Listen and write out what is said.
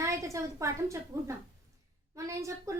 వినాయక చవితి పాఠం చెప్పుకుంటున్నాం. మనం ఏం చెప్పుకున్నాం?